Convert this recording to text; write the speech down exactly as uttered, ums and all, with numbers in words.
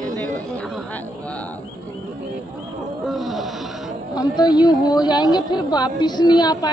हम तो यूं हो जाएंगे, फिर वापिस नहीं आ पाए।